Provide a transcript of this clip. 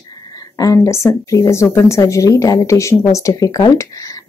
And previous open surgery, dilatation was difficult.